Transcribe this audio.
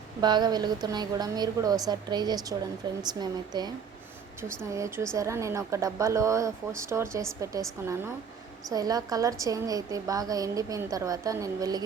బాగా వెలుగుతున్నాయి కూడా. మీరు కూడా ఒకసారి ట్రై చేసి చూడండి ఫ్రెండ్స్. మేమైతే చూసారా, నేను ఒక డబ్బాలో స్టోర్ చేసి పెట్టేసుకున్నాను. సో ఇలా కలర్ చేంజ్ అయితే బాగా ఎండిపోయిన తర్వాత నేను వెలిగి.